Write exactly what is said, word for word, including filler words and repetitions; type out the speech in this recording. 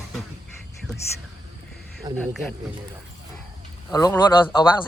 อันนี้ก็แจ้งเป็นเลยหรอก เอาลงรถเอาเอาวาง